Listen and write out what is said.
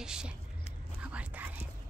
Esce a guardare.